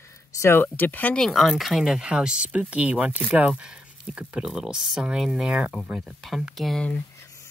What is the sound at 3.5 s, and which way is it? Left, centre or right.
Speech, centre.